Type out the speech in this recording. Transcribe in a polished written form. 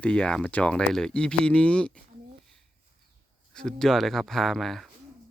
ยามาจองได้เลย EP นี้ สุดยอดเลยครับพามา